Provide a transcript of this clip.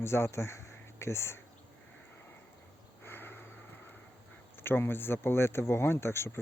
Взяти якийсь в чомусь запалити вогонь, так щоб.